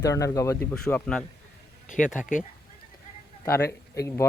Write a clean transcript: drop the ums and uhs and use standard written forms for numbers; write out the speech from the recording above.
ধরনের গবাদি পশু আপনার খেয়ে থাকে। তার।